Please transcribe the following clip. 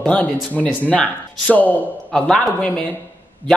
Abundance when it's not. So a lot of women,